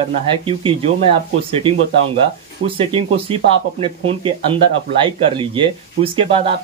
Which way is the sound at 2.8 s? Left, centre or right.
Centre.